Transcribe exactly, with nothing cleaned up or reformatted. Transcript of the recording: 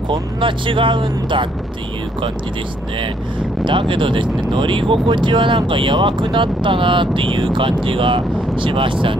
こんな違うんだっていう感じですね。だけどですね、乗り心地はなんかやばくなったなっていう感じがしました。